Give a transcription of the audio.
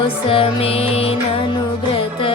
కోసమే నన్ను.